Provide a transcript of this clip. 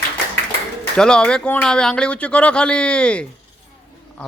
ચલો, હવે કોણ આવે? આંગળી ઊંચી કરો ખાલી.